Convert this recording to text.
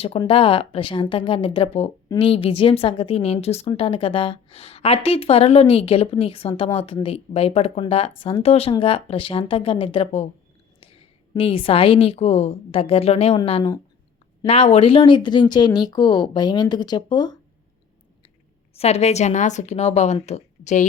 ప్రశాంతంగా నిద్రపో. నీ విజయం సంగతి నేను చూసుకుంటాను కదా. అతి త్వరలో నీ గెలుపు నీకు సొంతమవుతుంది. భయపడకుండా సంతోషంగా ప్రశాంతంగా నిద్రపో. నీ సాయి నీకు దగ్గరలోనే ఉన్నాను. నా ఒడిలో నిద్రించే నీకు భయం ఎందుకు చెప్పు? సర్వే జనా సుఖినో భవంతు. జై.